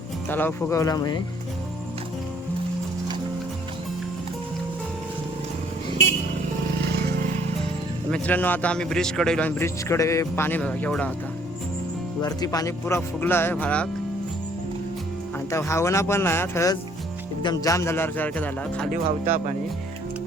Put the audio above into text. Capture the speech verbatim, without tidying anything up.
तलाव फुगवल्यामुळे. मित्रांनो, आता आम्ही ब्रिजकडे गेलो आणि ब्रिजकडे पाणी बघा केवढा. आता वरती पाणी पुरा फुगला आहे व्हाळाक आणि त्या वाहवना पण नाही, थंयच एकदम जाम झाल्यासारखं झाला. खाली वाहता पाणी.